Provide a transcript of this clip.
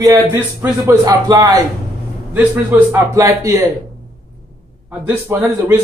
Where this principle is applied. This principle is applied here. At this point, that is the reason.